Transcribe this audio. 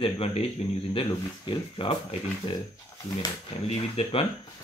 Advantage when using the log scale graph. I think you may not familiar with that one.